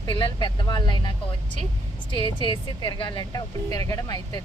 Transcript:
పిల్లలు పెద్దవాళ్ళు అయినాక వచ్చి స్టే చేసి తిరగాలంటే అప్పుడు తిరగడం అవుతుంది.